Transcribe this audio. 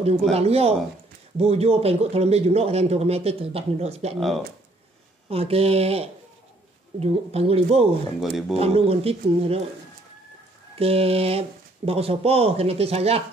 Jungku balu yo. Bujo pengkuk tolombe jundo kata tu kemete hebat nyundo sepiak ni. Ke Panggul Libu. Panggul Libu. Pandung kontit ke Bako Sopo, ke nate sagat.